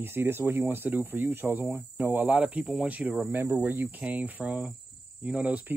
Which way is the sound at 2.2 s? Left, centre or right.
Centre.